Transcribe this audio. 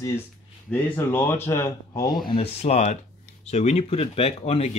Is there's a larger hole and a slide, so when you put it back on again,